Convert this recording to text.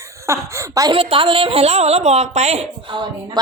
ไปตัดเล็บให้เรา แล้วบอกไป เอาอันนี้นะ